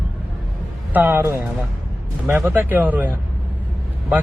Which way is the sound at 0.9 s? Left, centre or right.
Right.